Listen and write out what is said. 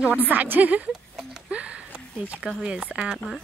ញាត់សាច់នេះឆ្កឹះវាស្អាតមក។